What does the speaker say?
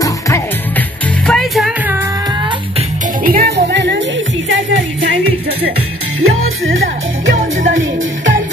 哎，非常好。你看，我们能一起在这里参与，就是优质的你。跟。